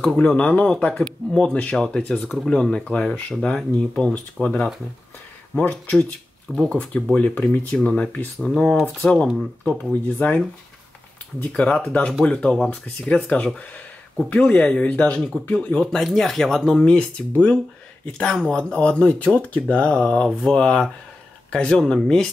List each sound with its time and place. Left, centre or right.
0.0 s speech: centre
8.5 s speech: centre
10.1 s speech: centre